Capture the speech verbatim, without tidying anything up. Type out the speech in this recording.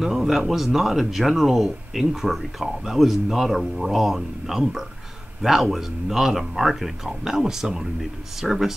No, that was not a general inquiry call. That was not a wrong number. That was not a marketing call. That was someone who needed service.